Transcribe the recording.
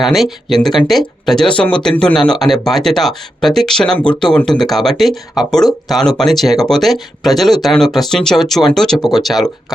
కానీ ఎందుకంటే ప్రజల సొమ్ము తింటున్నాను అనే బాధ్యత ప్రతి క్షణం గుర్తు ఉంటుంది కాబట్టి అప్పుడు తాను పని చేయకపోతే ప్రజలు తనను ప్రశ్నించవచ్చు అంటూ చెప్పుకొచ్చారు.